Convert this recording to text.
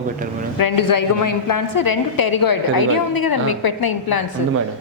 పెట్టారు madam. రెండు zygoma implants, రెండు టెరిగాయిడ్. ఐడియా ఉంది కదండి మీకు పెట్టిన ఇంప్లాంట్స్? ఉంది మేడం.